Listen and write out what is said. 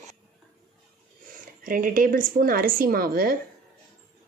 2 table spoon அரிசி மாவு.